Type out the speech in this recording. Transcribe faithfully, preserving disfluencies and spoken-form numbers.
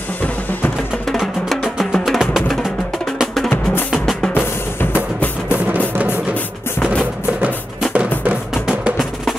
(no speech)